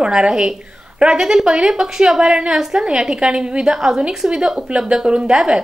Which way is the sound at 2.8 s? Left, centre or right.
Centre.